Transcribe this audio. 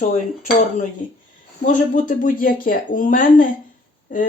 чорної. Може бути будь-яке. У мене.